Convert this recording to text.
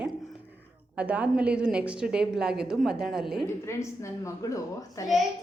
ಅದಾದಮೇಲೆ ಇದು next day vlog ಇದು ಮಧ್ಯಾಹ್ನಲ್ಲಿ. ಫ್ರೆಂಡ್ಸ್, ನನ್ನ ಮಗಳು ತಲೆ.